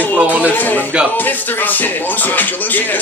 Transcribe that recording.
Flow on this one. Let's go. History shit. Los Angeles. Yeah.